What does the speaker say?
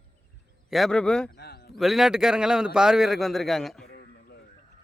ஏ பிரபு, வெளிநாட்டுக்காரங்கெல்லாம் வந்து பார்வையிடறதுக்கு வந்திருக்காங்க.